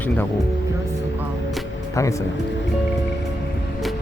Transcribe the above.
오신다고 이럴 수가. 당했어요.